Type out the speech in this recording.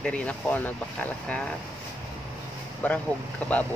Diri na ko nagbakal ka barahog ka baboy.